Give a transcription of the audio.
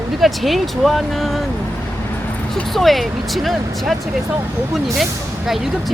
우리가 제일 좋아하는 숙소의 위치는 지하철에서 5분 이내, 그러니까 1급.